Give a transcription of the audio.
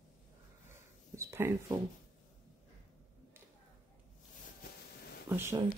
It's painful. I show.